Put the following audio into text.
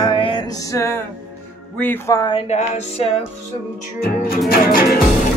Answer, we find ourselves some true love.